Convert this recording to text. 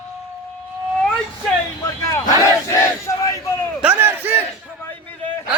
ওই সেই মার্কা। সবাই বলো। ধানের শীষ। সবাই মিলে।